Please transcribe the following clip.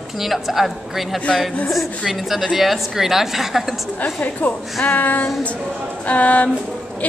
Can you not? I have green headphones, green Nintendo DS, green iPad. Okay, cool. And